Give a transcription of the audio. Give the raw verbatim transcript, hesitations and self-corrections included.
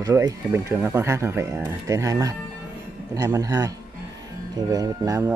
Rưỡi thì bình thường các con khác là phải trên hai man, trên hai man hai. Thì về Việt Nam.